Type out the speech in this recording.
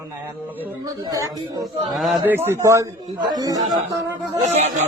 হ্যাঁ, দেখছি। কয়।